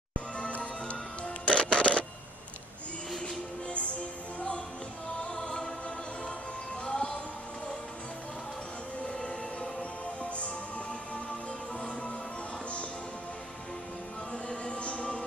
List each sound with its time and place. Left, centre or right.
0.5 s music: left
1.8 s printer: left
5.3 s music: centre
6.9 s music: centre
9.0 s train: left
14.5 s music: left